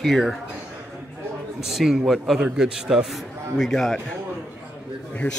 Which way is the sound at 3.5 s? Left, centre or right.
Centre.